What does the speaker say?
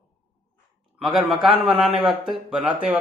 मगर मकान बनाते वक्त।